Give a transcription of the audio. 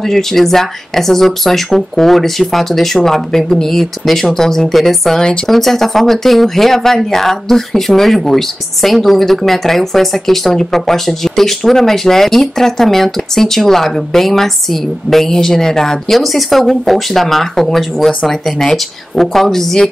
De utilizar essas opções com cores, de fato deixa o lábio bem bonito, deixa um tomzinho interessante. Então, de certa forma, eu tenho reavaliado os meus gostos. Sem dúvida, o que me atraiu foi essa questão de proposta de textura mais leve e tratamento. Senti o lábio bem macio, bem regenerado. E eu não sei se foi algum post da marca, alguma divulgação na internet, o qual dizia